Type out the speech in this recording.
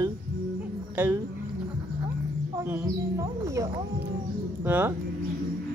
Ừ. Ôi, nói gì vậy? Hả?